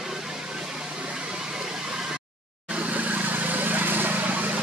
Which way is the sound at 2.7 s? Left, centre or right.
Right.